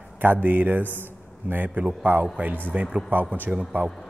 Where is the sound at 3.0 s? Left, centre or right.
Right.